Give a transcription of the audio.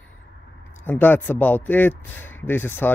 And that's about it. This is how